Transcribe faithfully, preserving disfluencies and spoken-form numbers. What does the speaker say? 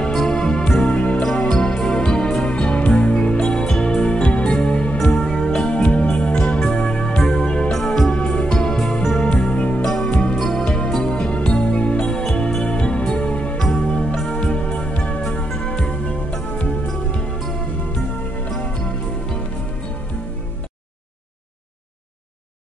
(no speech)